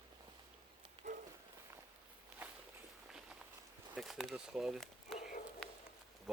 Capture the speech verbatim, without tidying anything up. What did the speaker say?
Як розходи.